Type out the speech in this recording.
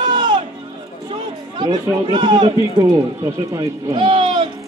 Proszę o odrobinę dopingu, proszę Państwa.